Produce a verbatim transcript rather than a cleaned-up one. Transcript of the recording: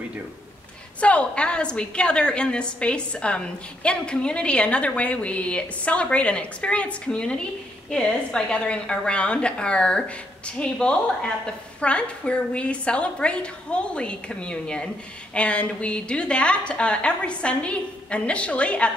We do. So as we gather in this space um, in community, another way we celebrate and experience community is by gathering around our table at the front where we celebrate Holy Communion. And we do that uh, every Sunday, initially at